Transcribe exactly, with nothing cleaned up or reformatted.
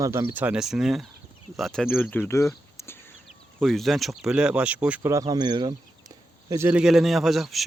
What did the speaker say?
Bunlardan bir tanesini zaten öldürdü. O yüzden çok böyle başıboş bırakamıyorum. Eceli gelene yapacak bir şey.